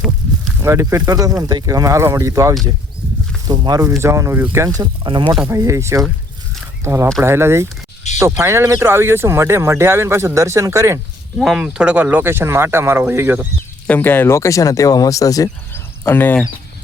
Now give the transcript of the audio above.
ગાડી ફિટ કરતો હતો ને તો કે અમે હાલવા મળીએ તો આવજે. તો મારું જવાનું રહ્યું કેન્સલ અને મોટા ભાઈ જાય છે હવે. તો હાલો આપણે હાલ્યા જઈએ. તો ફાઇનલ મિત્રો આવી ગયો છું મઢે. મઢે આવીને પાછું દર્શન કરીને હું આમ થોડાક વાર લોકેશનમાં આટા મારવા વહી ગયો હતો, કેમ કે લોકેશન તેવા મસ્ત છે અને.